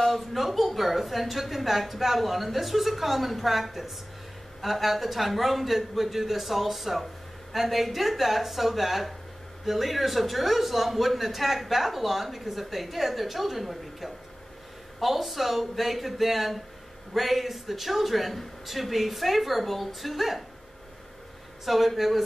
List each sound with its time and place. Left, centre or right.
0.0 s a woman's voice: centre
21.6 s a woman's voice: centre